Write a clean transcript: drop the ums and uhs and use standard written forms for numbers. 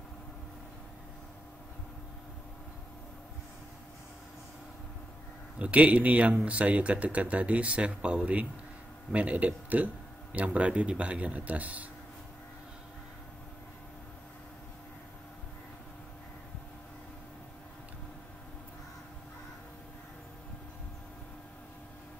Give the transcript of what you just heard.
Okey, ini yang saya katakan tadi, self powering main adapter yang berada di bahagian atas.